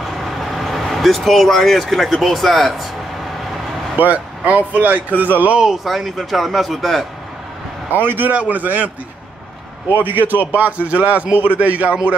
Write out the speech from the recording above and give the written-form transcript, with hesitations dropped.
This pole right here is connected both sides. But I don't feel like, because it's a load, so I ain't even trying to mess with that. I only do that when it's an empty. Or if you get to a box and it's your last move of the day, you got to move that.